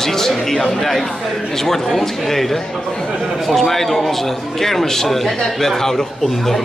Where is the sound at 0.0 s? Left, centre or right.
Centre.